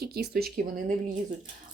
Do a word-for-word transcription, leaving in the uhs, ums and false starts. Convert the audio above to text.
Кісточки вони не влізуть.